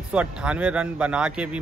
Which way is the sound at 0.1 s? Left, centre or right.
Centre.